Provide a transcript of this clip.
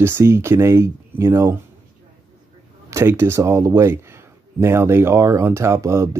To see can they, you know, take this all the way. Now they are on top of